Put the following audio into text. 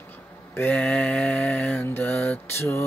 Bend to.